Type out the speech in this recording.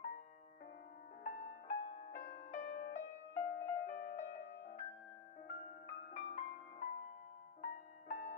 (no speech)